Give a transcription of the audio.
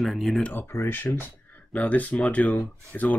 And unit operations. Now this module is all